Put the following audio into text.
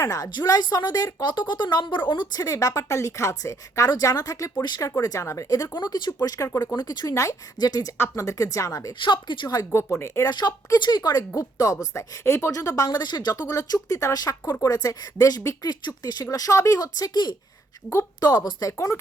না, জুলাই সনদের কত কত নম্বর অনুচ্ছেদে এই ব্যাপারটা লেখা আছে, কারো জানা থাকলে পরিষ্কার করে জানাবেন। এদের কোনো কিছু পরিষ্কার করে কোনো কিছুই নাই যেটি আপনাদেরকে জানাবে। সব কিছু হয় গোপনে, এরা সব কিছুই করে গুপ্ত অবস্থায়। এই পর্যন্ত বাংলাদেশের যতগুলো চুক্তি তারা স্বাক্ষর করেছে, দেশ বিক্রির চুক্তি, সেগুলো সবই হচ্ছে কি গুপ্ত অবস্থায়, কোনো।